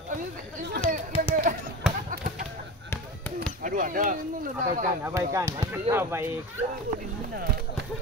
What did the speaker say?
Aduh, ada. Abaikan, abaikan. Abaikan.